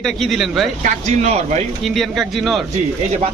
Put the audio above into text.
এটা কি দিলেন ভাই? কাকজি নর ভাই। ইন্ডিয়ান কাকজি নর। জি, এই যে।